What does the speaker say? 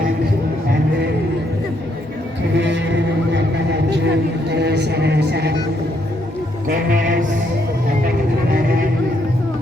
አሜን። ክቡር አባታችን ርዕሰ ንዑሳን ቆሞስ አባ ተክለ ማርያም።